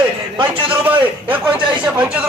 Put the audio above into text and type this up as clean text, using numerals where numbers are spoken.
25 रुपये, 3925.